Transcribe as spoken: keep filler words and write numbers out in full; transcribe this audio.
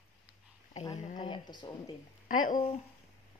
Ayan. Ano kaya to suotin? Ay, oh.